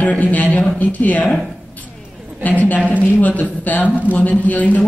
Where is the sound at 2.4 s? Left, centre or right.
Left.